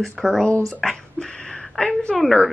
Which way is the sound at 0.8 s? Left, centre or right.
Centre.